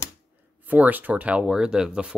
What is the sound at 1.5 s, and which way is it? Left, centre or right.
Speech, centre.